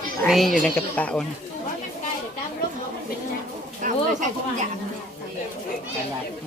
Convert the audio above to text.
มีอยู่ในกระเป๋านะ